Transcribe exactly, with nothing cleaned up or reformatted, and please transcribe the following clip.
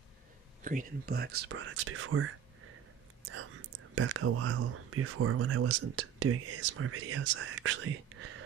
Green and Black's products before. Um, back a while before when I wasn't doing A S M R videos, I actually